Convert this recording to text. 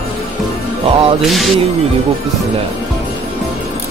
ああ、全然余裕で動くっすね。